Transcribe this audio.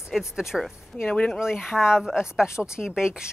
It's the truth. You know, we didn't really have a specialty bake shop.